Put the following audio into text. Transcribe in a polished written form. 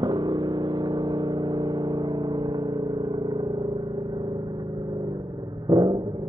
(no speech)